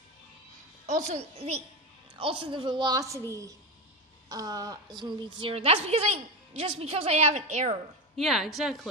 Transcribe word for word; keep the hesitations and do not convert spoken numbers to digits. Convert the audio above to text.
Also, the also the velocity uh, is gonna be zero. That's because I just because I have an error. Yeah, exactly.